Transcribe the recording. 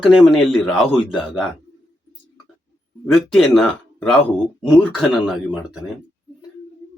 ನಾಲ್ಕನೇ ಮನೆಯಲ್ಲಿ ರಾಹು ಇದ್ದಾಗ ವ್ಯಕ್ತಿಯನ್ನ ರಾಹು ಮೂರ್ಖನನ್ನಾಗಿ ಮಾಡ್ತಾನೆ.